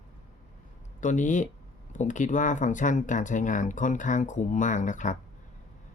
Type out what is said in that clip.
ตัวนี้ผมคิดว่าฟังก์ชันการใช้งานค่อนข้างคุ้มมากนะครับ